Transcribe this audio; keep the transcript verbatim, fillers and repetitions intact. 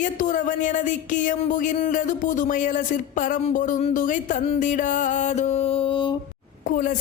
துறவன் எனதிக்கு எம்புகின்றது புதுமையல சிற்பரம்பொருந்துகை தந்திடாதோ. குல.